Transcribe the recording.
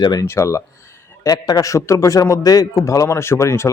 যাবেন ইনশাল্লাহ। 1 টাকা 70 পয়সার মধ্যে খুব ভালো মানের সুপারি ইনশাল্লাহ।